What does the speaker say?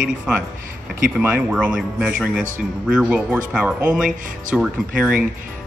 85. Now keep in mind, we're only measuring this in rear wheel horsepower only, so we're comparing